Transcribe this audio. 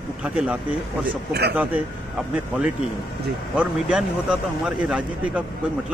उठा के लाते और सबको बताते अपने क्वालिटी है। जी। और मीडिया नहीं होता तो हमारे ये राजनीति का कोई मतलब।